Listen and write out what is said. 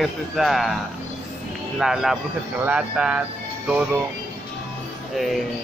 Eso es la Bruja Escarlata, todo.